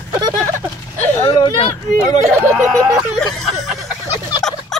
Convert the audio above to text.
Hadi bakalım. Hadi bakalım.